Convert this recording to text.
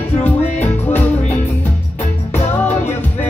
Through inquiry, though you.